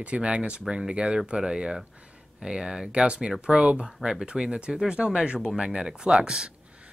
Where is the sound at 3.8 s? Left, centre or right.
Centre.